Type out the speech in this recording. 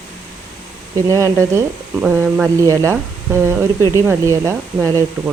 പിന്നെ വേണ്ടത് മല്ലിയില, ഒരു പിടി മല്ലിയില മേലെ ഇട്ട് കൊടുക്കുക.